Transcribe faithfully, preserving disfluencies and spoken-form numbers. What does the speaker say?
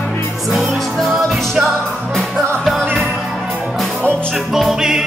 Spójrz na misia, na Halię, oczy powi.